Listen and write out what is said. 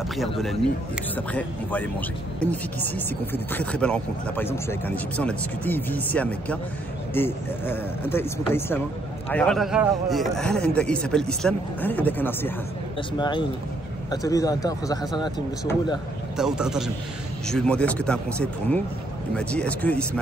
La prière de la nuit et juste après, on va aller manger. Magnifique ici, c'est qu'on fait des très très belles rencontres. Là, par exemple, je suis avec un Égyptien, on a discuté, il vit ici à Mecca. Et أنت اسمك إسلام hein? Et هل عندك, il s'appelle Islam, هل عندك نصيحة؟ اسماعيل، أتريد أن تأخذ حسنات بسهولة؟ أترجم. Je lui ai demandé est-ce que tu as un conseil pour nous. Il m'a dit est-ce que Ismaël.